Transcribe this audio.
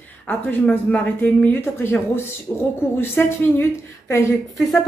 Après, je m'arrêtais une minute. Après, j'ai recouru 7 minutes. Enfin, j'ai fait ça.